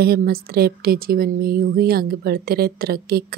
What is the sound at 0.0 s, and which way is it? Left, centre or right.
Speech, right.